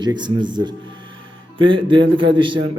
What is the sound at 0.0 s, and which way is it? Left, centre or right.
Speech, centre.